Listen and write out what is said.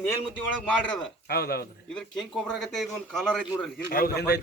ಮೇಲ್ಮುದ್ದಿ ಒಳಗ್ ಮಾಡ್ರಿ ಅದ. ಹೌದ್ ಹೌದ್ರಿ. ಇದ್ರ ಕಿಂಗ್ ಕೊಬ್ರ ಆಗತ್ತೆ. ಇದು ಒಂದು ಕಾಲರ್ ಐತಿ ನೋಡ್ರಿ ಹಿಂದೆ. ಹೌದು, ಹಿಂದೆ.